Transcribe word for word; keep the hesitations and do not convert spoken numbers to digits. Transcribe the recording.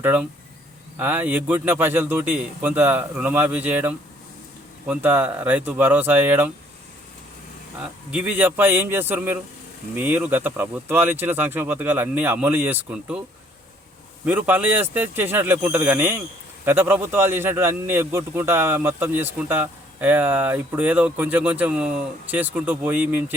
కొట్టడం, ఎగ్గొట్టిన పైసలతోటి కొంత రుణమాఫీ చేయడం, కొంత రైతు భరోసా వేయడం, గివి చెప్ప ఏం చేస్తారు మీరు? మీరు గత ప్రభుత్వాలు ఇచ్చిన సంక్షేమ పథకాలు అన్నీ అమలు చేసుకుంటూ మీరు పనులు చేస్తే చేసినట్లు లెక్క ఉంటుంది. కానీ గత ప్రభుత్వాలు చేసినట్టు అన్నీ ఎగ్గొట్టుకుంటా మొత్తం చేసుకుంటా ఇప్పుడు ఏదో కొంచెం కొంచెం చేసుకుంటూ పోయి మేము.